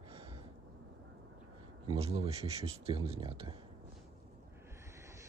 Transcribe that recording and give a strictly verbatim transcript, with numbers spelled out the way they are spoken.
І, можливо, ще щось встигну зняти.